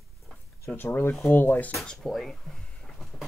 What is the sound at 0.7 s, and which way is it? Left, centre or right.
Speech, left.